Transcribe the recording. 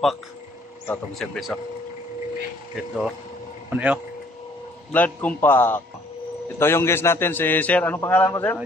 Pak. Ito itong service oh. Ito. Ano yun? Blood Compact. Ito yung guest natin si Sir. Anong pangalan mo, Sir?